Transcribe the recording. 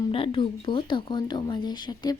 আমরা ঢুকবো তখন তোমাদের সাথে।